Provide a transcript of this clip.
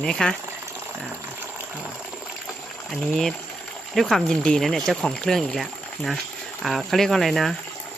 นะคะ อันนี้ ด้วยความยินดีนะเนี่ยเจ้าของเครื่องอีกแล้วนะ เขาเรียกว่าอะไรนะ